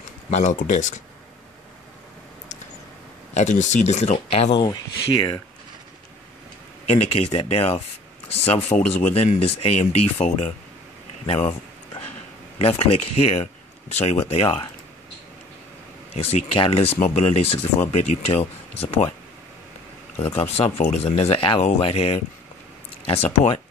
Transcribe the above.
My local disk. As you can see, this little arrow here indicates that there are subfolders within this AMD folder. And I will left click here to show you what they are. You see Catalyst, Mobility, 64-bit util, and support. Look up subfolders, and there's an arrow right here at support.